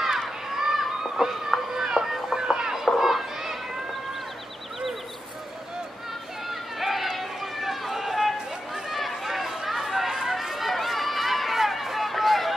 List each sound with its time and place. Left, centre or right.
0.0 s a sound: centre
1.5 s cat: centre
2.0 s music: centre
3.0 s children playing: centre
6.8 s run: centre
8.9 s chatter: centre
10.2 s run: centre